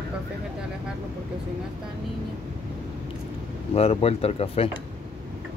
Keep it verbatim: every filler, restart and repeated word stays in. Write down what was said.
El café es de alejarlo porque si no esta niña. Va a dar vuelta al café.